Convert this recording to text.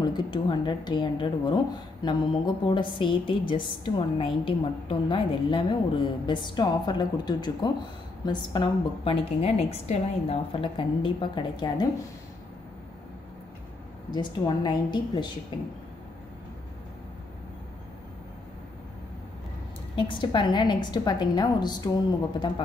உங்களுக்கு 200 300 வரும். நம்ம முகப்போட சேர்த்தே ஜஸ்ட் 190 மட்டும்தான். இது எல்லாமே ஒரு பெஸ்ட் ஆஃபரில் கொடுத்துட்ருக்கோம். மிஸ் பண்ணாமல் புக் பண்ணிக்கோங்க. நெக்ஸ்ட்டெல்லாம் இந்த ஆஃபரில் கண்டிப்பாக கிடைக்காது. Just 190 plus shipping. Next பாருங்கள். நெக்ஸ்ட்டு பார்த்தீங்கன்னா ஒரு ஸ்டோன் முகப்பு தான்.